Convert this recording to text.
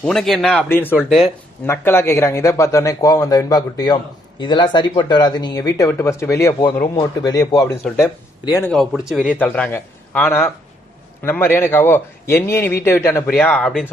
உனக்கு என்ன அப்படின்னு சொல்லிட்டு நக்கலா கேட்குறாங்க. இதை பார்த்தோன்னே கோவம் வந்த வெண்பா குட்டியும் இதெல்லாம் சரிப்பட்டு வராது, நீங்க வீட்டை விட்டு ஃபர்ஸ்ட் வெளியே போ, அந்த ரூம் விட்டு வெளியே போ அப்படின்னு சொல்லிட்டு ரேணுகாவை பிடிச்சி வெளியே தள்ளுறாங்க. ஆனா நம்ம ரேணுகாவோ என்னையே நீ வீட்டை விட்டு அனுப்புறியா அப்படின்னு.